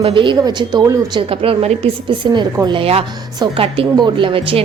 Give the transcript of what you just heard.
நம்ம வேக வச்சு தோல் உரிச்சதுக்கப்புறம் ஒரு மாதிரி பிசு பிசுன்னு இருக்கும் இல்லையா? ஸோ கட்டிங் போர்டில் வச்சு.